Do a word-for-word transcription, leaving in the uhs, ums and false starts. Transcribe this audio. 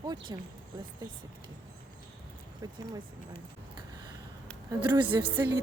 Потім плести сітки. Ходімо зі мною. Друзі, все літо.